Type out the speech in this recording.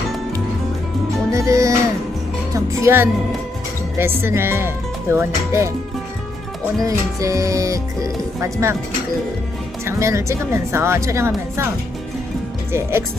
오늘은 좀 귀한 좀 레슨을 배웠는데 오늘 이제 그 마지막 그 장면을 찍으면서 촬영하면서 이제 X.